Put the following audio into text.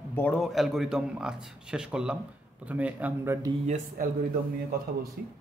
বড় অ্যালগোরিদম আজ শেষ করলাম। প্রথমে আমরা ডিএস অ্যালগোরিদম নিয়ে কথা বলছি।